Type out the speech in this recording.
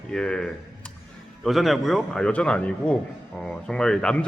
예. 여자냐고요? 아, 여자는 아니고 정말 남자.